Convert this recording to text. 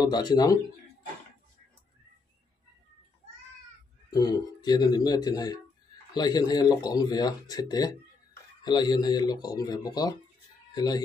Dah chin ang. Tian ani mai a, tin hei helai hian hei a lock a awm ve a chhete, helai hian hei a lock a awm ve bawk a, helai.